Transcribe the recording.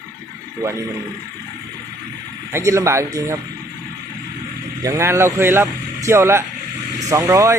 ตัวนี้มัน หากินลำบากจริงๆครับ อย่างงานเราเคยรับเที่ยวละ 200